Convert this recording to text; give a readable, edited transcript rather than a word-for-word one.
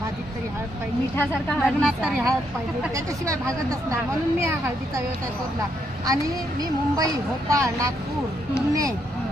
भाजीत तरी हळद पाहिजे, मिठासारखा लग्नात तरी हळद पाहिजे, त्याच्याशिवाय भागतच नाही. म्हणून मी हा हळदीचा व्यवसाय शोधला आणि मी मुंबई, भोपाळ, नागपूर, पुणे.